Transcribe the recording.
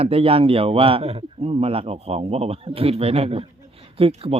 แต่อย่างเดียวว่า มาลักเอาของบ่วะ คิดไปนะ คือบอก